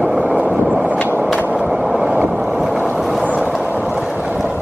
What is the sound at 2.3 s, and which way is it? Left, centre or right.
Boat, centre.